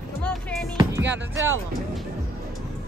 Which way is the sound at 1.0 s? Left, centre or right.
Right.